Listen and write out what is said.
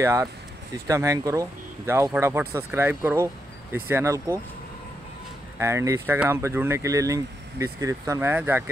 यार system hang करो, जाओ फटाफट सब्सक्राइब करो इस चैनल को। एंड इंस्टाग्राम पर जुड़ने के लिए लिंक डिस्क्रिप्शन में है, जाके।